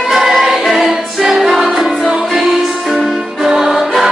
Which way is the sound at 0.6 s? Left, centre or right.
Centre.